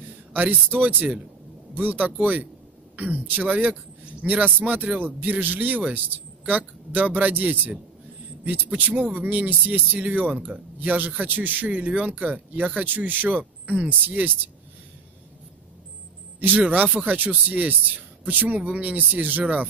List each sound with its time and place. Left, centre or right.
0.3 s speech: right
11.7 s speech: right
16.3 s speech: right